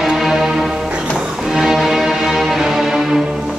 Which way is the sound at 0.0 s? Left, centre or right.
Centre.